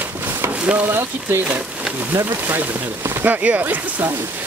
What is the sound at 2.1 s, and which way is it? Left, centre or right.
Speech, right.